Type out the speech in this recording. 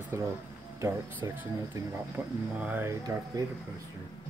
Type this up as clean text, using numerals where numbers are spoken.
This little dark section. I think about putting my Darth Vader poster.